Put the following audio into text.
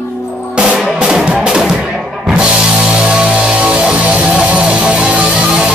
(no speech)